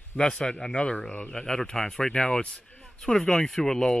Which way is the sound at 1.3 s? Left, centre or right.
Centre.